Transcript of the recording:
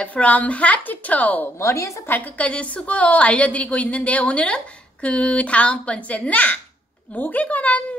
From head to toe, 머리에서 발끝까지 숙어 알려드리고 있는데 오늘은 그 다음 번째 neck, 목에 관한.